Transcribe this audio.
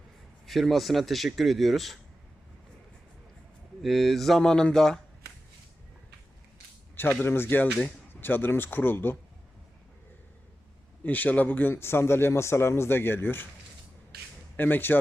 Firmasına teşekkür ediyoruz. Zamanında çadırımız geldi. Çadırımız kuruldu. İnşallah bugün sandalye masalarımız da geliyor. Emekçi.